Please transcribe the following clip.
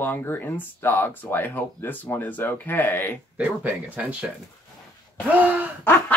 Longer in stock, so I hope this one is okay. They were paying attention.